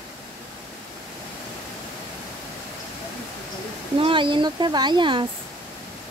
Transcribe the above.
No, allí no te vayas.